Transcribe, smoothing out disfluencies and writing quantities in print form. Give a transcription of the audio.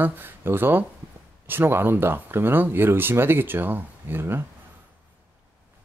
여기서 신호가 안 온다. 그러면은 얘를 의심해야 되겠죠. 얘를.